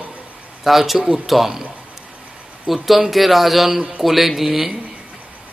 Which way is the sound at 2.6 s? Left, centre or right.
Centre.